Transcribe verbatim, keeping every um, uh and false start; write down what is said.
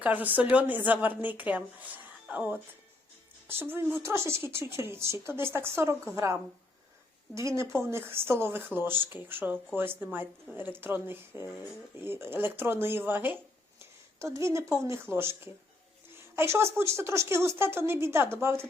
Кажу, сольоний заварний крем. От. Щоб він був трошечки чуть рідший, то десь так сорок грам. Дві неповних столових ложки, якщо у когось немає електронних, електронної ваги, то дві неповних ложки. А якщо у вас вийде трошки густе, то не біда, додати.